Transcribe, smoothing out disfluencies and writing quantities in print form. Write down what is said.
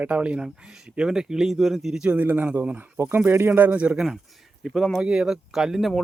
വേട്ടാവളിയനാണ്. ഇവന്റെ കിളി ഇതുവരെ തിരിച്ചു വന്നില്ലെന്നാണ് തോന്നുന്നത്. പൊക്കം പേടിയുണ്ടായിരുന്ന ചെറുക്കനാണ്. ഇപ്പോൾ നോക്കി ഏതോ കല്ലിന്റെ മുകളിൽ.